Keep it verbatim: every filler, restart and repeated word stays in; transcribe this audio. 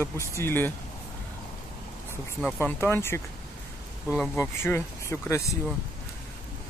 Запустили, собственно, фонтанчик. Было бы вообще все красиво.